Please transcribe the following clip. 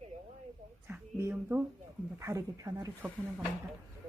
자, 미음도 조금 더 다르게 변화를 줘보는 겁니다.